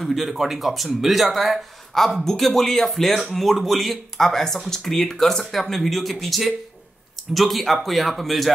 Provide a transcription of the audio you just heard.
Video recording का option मिल जाता है। आप बुके बोलिए या फ्लेयर मोड बोलिए, आप ऐसा कुछ क्रिएट कर सकते हैं अपने वीडियो के पीछे, जो कि आपको यहाँ पे मिल जाए।